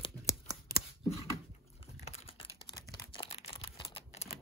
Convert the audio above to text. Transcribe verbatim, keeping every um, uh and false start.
(no speech)